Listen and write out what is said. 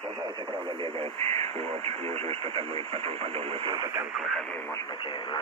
Зайцы, правда, бегают. Вот, нужно что-то будет потом подумать. Ну, то там к выходным, может быть, и.